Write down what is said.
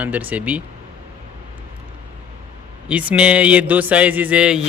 अंदर से भी। इसमें ये दो साइजेस है।